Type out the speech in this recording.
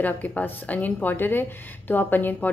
आपके पास onion powder है तो आप अनियन पाउडर।